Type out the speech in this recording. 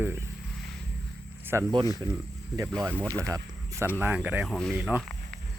ชั้นบนขึ้นเรียบร้อยหมดแล้วครับ ชั้นล่างก็ได้ห้องนี้เนาะ